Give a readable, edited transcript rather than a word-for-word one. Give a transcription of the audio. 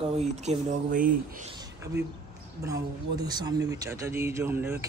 ईद के व्लॉग वही अभी बनाओ। वो देखो सामने भी चाचा जी जो हमने।